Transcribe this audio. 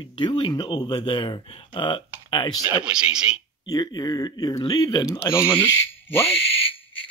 Doing over there? That was easy. You're leaving. I don't understand. What?